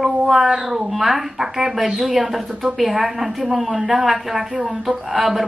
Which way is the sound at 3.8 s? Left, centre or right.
Right.